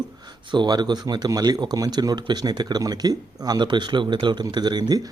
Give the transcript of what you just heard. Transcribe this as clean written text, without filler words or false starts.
So వారి కోసం అయితే మళ్ళీ ఒక మంచి నోటిఫికేషన్ అయితే ఇక్కడ మనకి ఆంధ్రప్రదేశ్లో విడుదలవడం అయితే జరిగింది.